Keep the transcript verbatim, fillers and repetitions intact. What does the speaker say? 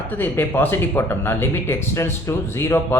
அடுத்தது இப்படியே பாசிட்டிவ் போட்டோம்னா limit x tends to zero.